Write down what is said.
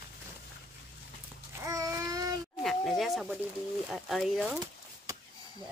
Nè, để ra sau đi đi ấy đó.